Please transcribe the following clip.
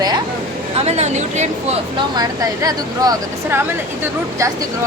ಆಮೇಲೆ ನಾವು nutrient flow ಮಾಡ್ತಾ ಇದ್ರೆ ಅದು ಗ್ರೋ ಆಗುತ್ತೆ ಸರ್. ಆಮೇಲೆ ಇದು ರೂಟ್ ಜಾಸ್ತಿ ಗ್ರೋ.